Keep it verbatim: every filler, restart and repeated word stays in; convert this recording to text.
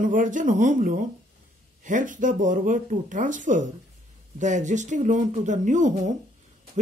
Conversion home loan helps the borrower to transfer the existing loan to the new home.